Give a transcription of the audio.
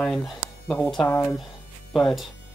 The whole time, but